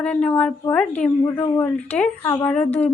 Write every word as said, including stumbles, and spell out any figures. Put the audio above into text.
নেওয়ার পর ডিমগুলো উল্টে আবারও দুই।